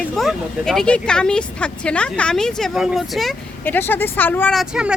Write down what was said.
দেখবো এটা কি কামিজ থাকছে না? কামিজ এবং হচ্ছে এটার সাথে সালোয়ার আছে। আমরা।